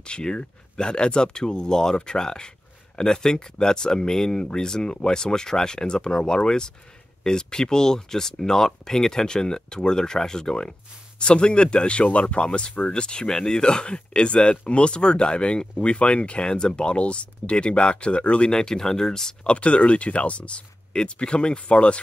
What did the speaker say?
Each year, that adds up to a lot of trash. And I think that's a main reason why so much trash ends up in our waterways, is people just not paying attention to where their trash is going. Something that does show a lot of promise for just humanity though, is that most of our diving, we find cans and bottles dating back to the early 1900s up to the early 2000s. It's becoming far less